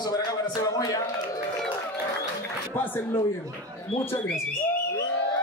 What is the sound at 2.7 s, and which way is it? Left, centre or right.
Speech, left.